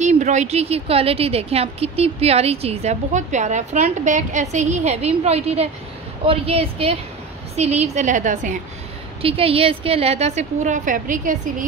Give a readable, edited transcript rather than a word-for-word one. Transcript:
Embroidery की quality देखें आप, कितनी प्यारी चीज़ है, बहुत प्यारा है। फ्रंट बैक ऐसे ही हैवी एम्ब्रॉयडरी है और ये इसके स्लीव्स अलहदा से हैं, ठीक है। ये इसके अलहदा से पूरा फैब्रिक है, स्लीव।